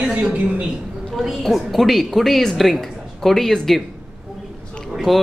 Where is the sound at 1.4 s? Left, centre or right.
Centre.